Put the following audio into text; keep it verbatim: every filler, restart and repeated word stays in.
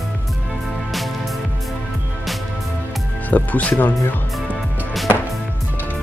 Ça a poussé dans le mur.